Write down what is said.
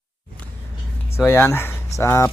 So ayan, sa